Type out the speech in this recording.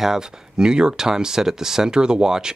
Have New York Times set at the center of the watch.